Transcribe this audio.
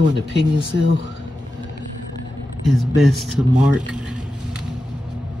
Doing the pinion seal, it's best to mark.